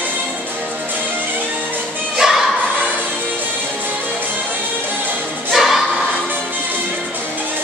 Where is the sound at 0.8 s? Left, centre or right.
Right.